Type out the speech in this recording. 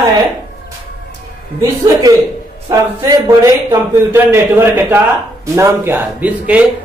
है, विश्व के सबसे बड़े कंप्यूटर नेटवर्क का नाम क्या है? विश्व के